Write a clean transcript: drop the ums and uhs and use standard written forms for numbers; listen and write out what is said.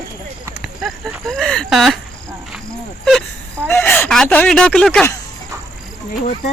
हा. आता मी ढकलू का? होत.